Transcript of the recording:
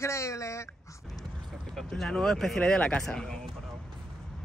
Increíble. La nueva especialidad de la casa.